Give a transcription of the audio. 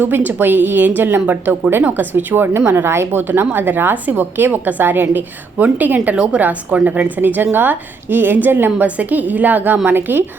చూపించబోయే ఈ ఏంజల్ నెంబర్తో కూడా ఒక స్విచ్ బోర్డ్ని మనం రాయబోతున్నాం. అది రాసి ఒకే ఒక్కసారి అండి, 1 గంట లోపు రాసుకోండి ఫ్రెండ్స్. నిజంగా ఈ ఏంజల్ నెంబర్స్కి ఇలాగా మనకి